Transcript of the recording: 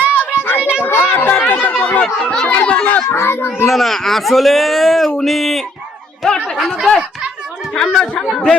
না না, আসলে উনি।